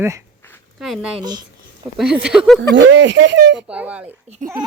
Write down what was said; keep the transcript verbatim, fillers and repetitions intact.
કાંઈ નાઈ નથી. પપ્પા પપ્પા વાળી.